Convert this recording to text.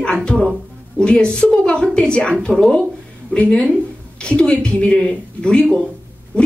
않도록, 우리의 수고가 헛되지 않도록 우리는 기도의 비밀을 누리고.